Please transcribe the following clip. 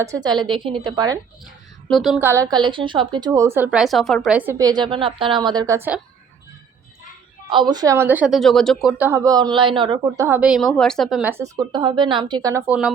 আছে, চাইলে দেখে নিতে পারেন। নতুন কালার কালেকশন সব কিছু wholesale price, offer প্রাইসে পেয়ে যাবেন আপনারা আমাদের কাছে। অবশ্যই আমাদের সাথে যোগাযোগ করতে হবে, অনলাইন অর্ডার করতে হবে, ইমো হোয়াটসঅ্যাপে মেসেজ করতে হবে, নাম, ঠিকানা, ফোন নাম্বার।